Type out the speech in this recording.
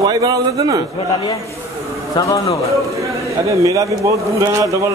Y वाला उधर ना, इसमें डालिए, सब ऑन होगा। अरे मेरा भी बहुत दूर है ना, डबल।